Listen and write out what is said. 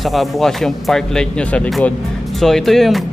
Saka bukas yung park light nyo sa likod. So ito yung